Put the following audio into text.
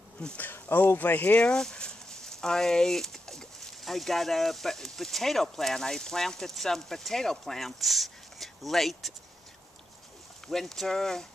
Over here, I got a potato plant. I planted some potato plants late winter.